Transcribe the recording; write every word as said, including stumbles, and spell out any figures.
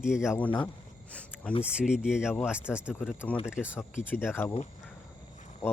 দিয়ে যাব না, আমি সিঁড়ি দিয়ে যাব। আস্তে আস্তে করে তোমাদেরকে সব কিছু দেখাবো।